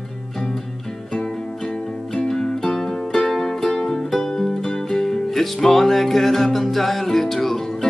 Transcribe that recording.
Each morning I get up and die a little.